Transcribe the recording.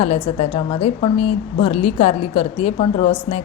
घालायचं त्याच्यामध्ये, पण मी भरली कारली करते, पण रस नाही.